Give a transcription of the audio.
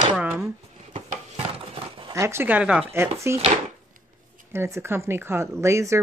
from, I actually got it off Etsy, and it's a company called